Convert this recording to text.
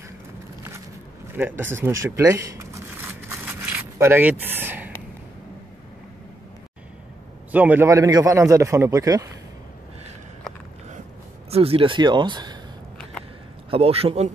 Ne, das ist nur ein Stück Blech. Weiter geht's. So, mittlerweile bin ich auf der anderen Seite von der Brücke. So sieht das hier aus. Habe auch schon unten